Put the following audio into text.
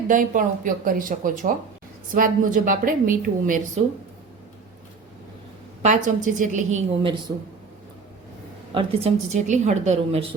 દહીં પણ ઉપયોગ કરી શકો છો. સ્વાદ મુજબ આપણે મીઠું ઉમેરશું. 5 ચમચી જેટલી હિંગ ઉમેરશું. અડધી ચમચી જેટલી હળદર ઉમેરશું.